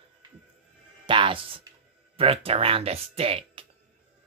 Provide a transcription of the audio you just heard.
That's built around a stick.